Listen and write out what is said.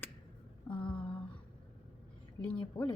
Лінії поля.